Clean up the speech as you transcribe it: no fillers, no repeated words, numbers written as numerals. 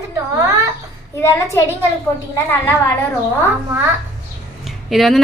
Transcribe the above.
இதெல்லாம் செடிங்களுக்கு போட்டிங்கன்னா நல்லா வளரும். ஆமா. இது வந்து.